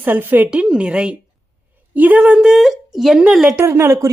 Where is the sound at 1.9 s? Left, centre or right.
Right.